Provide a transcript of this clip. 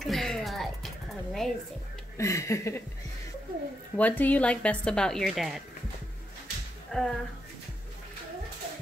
Like amazing. What do you like best about your dad?